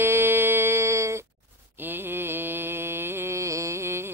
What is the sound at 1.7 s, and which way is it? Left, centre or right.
Mantra, right.